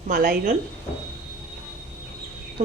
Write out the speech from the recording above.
মালাই role.